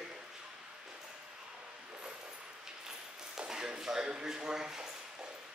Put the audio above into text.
You getting tired, big boy?